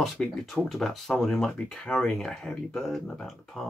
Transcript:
Last week we talked about someone who might be carrying a heavy burden about the past.